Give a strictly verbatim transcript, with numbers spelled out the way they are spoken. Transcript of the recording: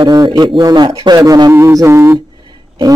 It will not thread when I'm using.